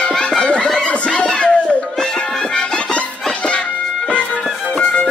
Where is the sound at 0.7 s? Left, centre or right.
Left.